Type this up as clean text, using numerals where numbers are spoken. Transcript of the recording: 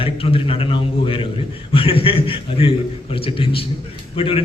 Director വന്നിട്ട് നടനാകുമ്പോൾ വേറെ ഒരു അത് കുറച്ച് ടെൻഷൻ. ബട്ട് ഒരു.